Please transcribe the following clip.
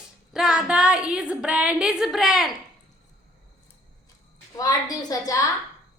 Radha is brand is brand. वाढदिवसाच्या.